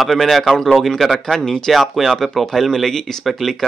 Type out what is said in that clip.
यहाँ पे मैंने अकाउंट लॉगिन कर रखा है। नीचे आपको यहाँ पे प्रोफाइल मिलेगी, इस पर क्लिक।